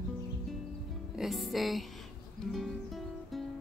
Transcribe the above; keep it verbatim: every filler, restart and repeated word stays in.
Este.